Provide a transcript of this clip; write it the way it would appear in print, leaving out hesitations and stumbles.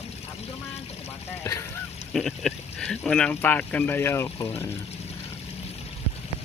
Menampakkan daya apa.